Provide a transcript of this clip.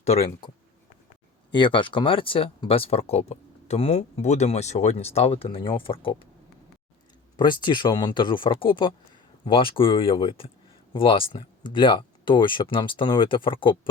Авторинку. І яка ж комерція без фаркопа? Тому будемо сьогодні ставити на нього фаркоп. Простішого монтажу фаркопа важко й уявити. Власне, для того, щоб нам встановити фаркоп,